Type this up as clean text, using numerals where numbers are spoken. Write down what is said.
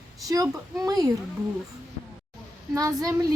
Щоб мир був на землі.